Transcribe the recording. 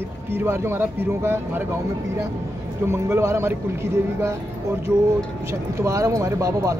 पीरवार जो हमारा पीरों का है, हमारे गांव में पीर है। जो मंगलवार हमारी कुल की देवी का है, और जो इतवार है वो हमारे बाबा बाल।